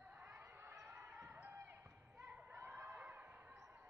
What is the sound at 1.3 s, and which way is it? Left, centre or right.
Basketball bounce, right.